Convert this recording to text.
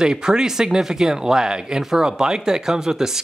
A pretty significant lag, and for a bike that comes with the